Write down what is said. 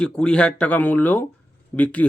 20,000 টাকা মূল্য বিক্রি।